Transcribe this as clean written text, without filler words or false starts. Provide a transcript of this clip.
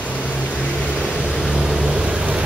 (no speech)